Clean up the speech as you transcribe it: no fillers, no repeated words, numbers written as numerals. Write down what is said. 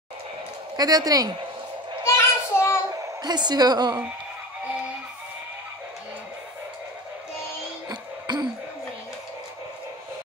Cadê o trem? Achou.